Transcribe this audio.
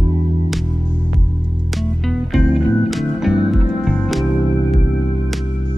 (no speech)